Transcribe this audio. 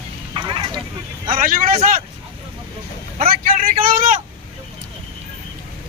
Rajegowda sir, ಬರಕ್ ಕೇಳ್ರಿ ಈ ಕಡೆ ಅವರು.